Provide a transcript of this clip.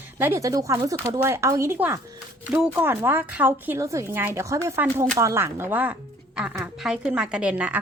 แล้วเดี๋ยวจะดูความรู้สึกเขาด้วย เอาอย่างนี้ดีกว่า ดูก่อนว่าเขาคิดรู้สึกยังไง เดี๋ยวค่อยไปฟันธงตอนหลังนะว่า อ่ะไพ่ขึ้นมากระเด็นนะอ่ะ